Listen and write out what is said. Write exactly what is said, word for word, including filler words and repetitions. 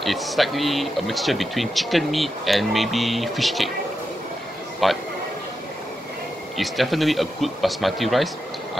It's slightly a mixture between chicken meat and maybe fish cake. But it's definitely a good basmati rice.